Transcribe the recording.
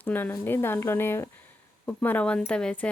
దాంట్లోనే ఉప్మా రవ్వ అంతా వేసాను.